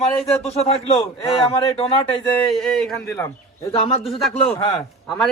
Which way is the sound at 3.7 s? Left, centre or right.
Left.